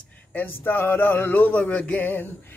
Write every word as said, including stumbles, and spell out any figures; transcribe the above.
And start all over again.